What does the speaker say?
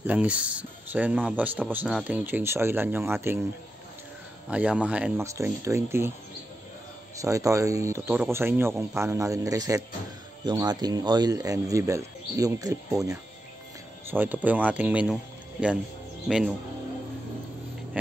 Langis. So yun mga boss, tapos na natin change oilan yung ating Yamaha NMAX 2020. So ito ay tuturo ko sa inyo kung paano natin reset yung ating oil and V-belt, yung trip po niya. So ito po yung ating menu. Yan, menu.